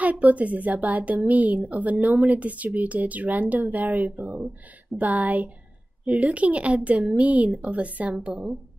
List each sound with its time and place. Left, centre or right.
0.0 s a woman's voice: right